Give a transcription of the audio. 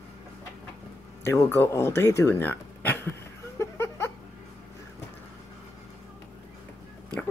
They will go all day doing that.